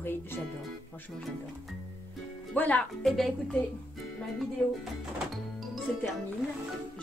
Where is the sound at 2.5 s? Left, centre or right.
Left.